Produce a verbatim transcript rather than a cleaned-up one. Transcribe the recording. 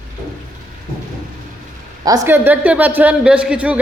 আজকে দেখতে পাচ্ছেন বেশ কিছু।